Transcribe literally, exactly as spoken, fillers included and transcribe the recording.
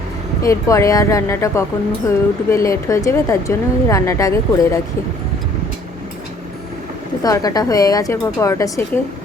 এরপরে আর রান্নাটা কখন হয়ে উঠবে, লেট হয়ে যাবে, তার জন্য ওই রান্নাটা আগে করে রাখি। তো তরকাটা হয়ে গেছে, এরপর পরোটা সেকে।